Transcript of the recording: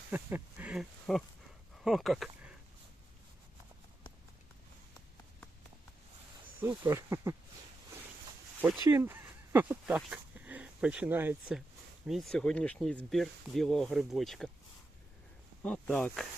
О, как. Супер. Почин. Отак починається мій сьогоднішній збір білого грибочка. Отак.